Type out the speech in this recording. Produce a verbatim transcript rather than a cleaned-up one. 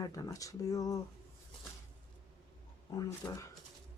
Nereden açılıyor? Onu da.